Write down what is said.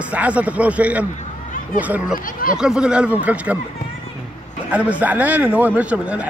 بس عسى تكرهوا شيئا هو خير لكم. لو كان فضل الأهلي ما كانش كمل. أنا مش زعلان ان هو مشى من الأهلي.